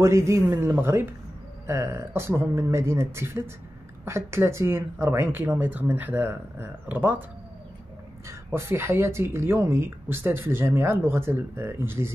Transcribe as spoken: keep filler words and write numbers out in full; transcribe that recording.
والدين من المغرب، آه، أصلهم من مدينة تيفلت، واحد ثلاثين أربعين كيلومتر من حدا آه، الرباط. وفي حياتي اليومي أستاذ في الجامعة اللغة الإنجليزية.